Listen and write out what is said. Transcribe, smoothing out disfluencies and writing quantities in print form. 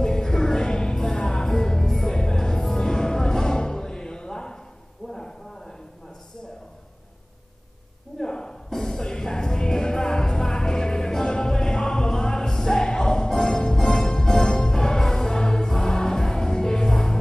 Cream, then I sniff and sniff. I only like what I find myself. No. So you catch me in the grass, my ear, and you're running away on the line of shelf.